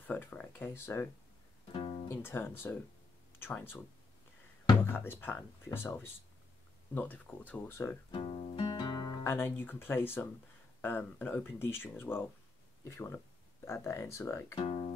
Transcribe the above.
Third fret, okay, so in turn, so try and sort of work out this pattern for yourself. It's not difficult at all. So, and then you can play some an open D string as well if you want to add that in. So like,